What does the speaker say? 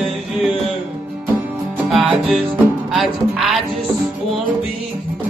You. I just wanna be.